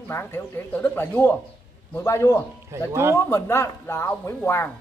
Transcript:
Mạng Thiệu Trị Tự Đức là vua, 13 vua. Là chúa mình đó là ông Nguyễn Hoàng.